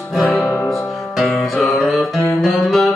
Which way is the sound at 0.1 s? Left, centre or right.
Centre.